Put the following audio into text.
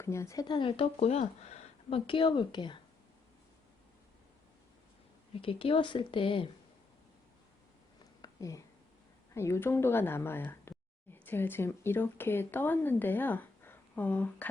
그냥 세 단을 떴고요. 한번 끼워 볼게요. 이렇게 끼웠을 때 한 요 정도가 남아요. 제가 지금 이렇게 떠왔는데요.